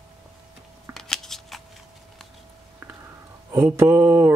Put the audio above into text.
Opal.